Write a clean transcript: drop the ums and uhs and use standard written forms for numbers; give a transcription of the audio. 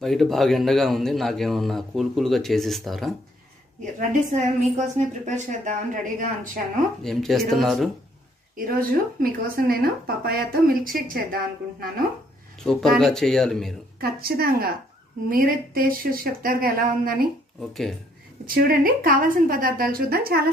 బయట బాగా ఎండగా ఉంది, నాకేమన్నా కూల్ కూల్గా చేసిస్తారా? రెడీ సార్, మీకోసమే ప్రిపేర్ చేద్దామని రెడీగా ఉంచాను. ఏం చేస్తున్నారు? ఈరోజు మీకోసం నేను పపాయాతో మిల్క్ షేక్ చేద్దాం అనుకుంటున్నాను. సూపర్గా చేయాలి మీరు. ఖచ్చితంగా మీరే టేస్ట్ చూసి చెప్తారు ఎలా ఉందని. ఓకే, చూడండి, కావాల్సిన పదార్థాలు చూద్దాం. చాలా